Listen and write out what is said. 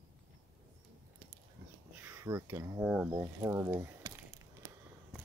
This was freaking horrible, horrible.